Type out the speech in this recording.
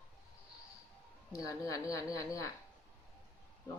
เนื้อ เนื้อ เนื้อ เนื้อ เนื้อ ล